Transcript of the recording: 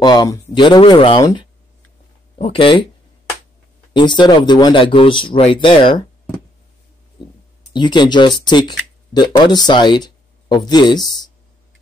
The other way around, okay, instead of the one that goes right there, you can just take the other side of this.